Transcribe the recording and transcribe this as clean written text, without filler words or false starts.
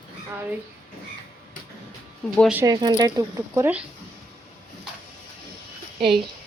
আর ওই বসে এখানটায় টুকটুক করে এই।